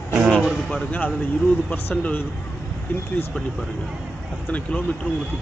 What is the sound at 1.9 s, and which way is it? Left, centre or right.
Speech, left.